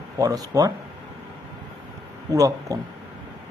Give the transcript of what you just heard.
পরস্পর পূরক কোণ।